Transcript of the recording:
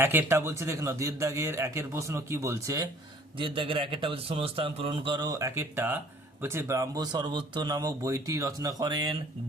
একেরটা বলছে, দেখে নাও, দুইয়ের দাগের একের প্রশ্ন কি বলছে। দুইয়ের দাগের একেরটা বলছে শূন্যস্থান পূরণ করো। একেরটা বলছে ব্রাহ্ম সর্বত্র নামক বইটি রচনা করেন।